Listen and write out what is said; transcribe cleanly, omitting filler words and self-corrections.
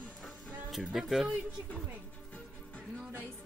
Chewdika.